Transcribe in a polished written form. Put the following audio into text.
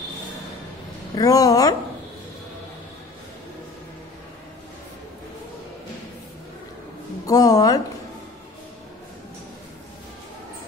Road, God.